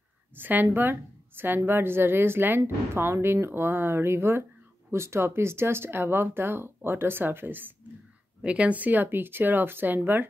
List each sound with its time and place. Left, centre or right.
0.4 s a woman's voice: right